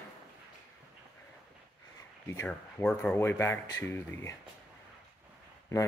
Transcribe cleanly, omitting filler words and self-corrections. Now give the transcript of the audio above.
We can work our way back to the